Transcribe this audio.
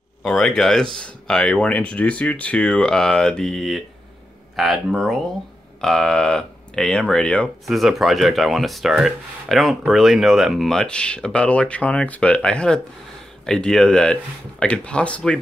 All right, guys, I want to introduce you to the Admiral AM radio. This is a project I want to start. I don't really know that much about electronics, but I had an idea that I could possibly